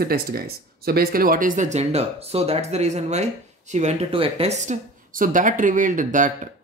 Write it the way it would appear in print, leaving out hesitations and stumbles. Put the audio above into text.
Test, guys. So basically, what is the gender? So that's the reason why she went to a test. So that revealed that.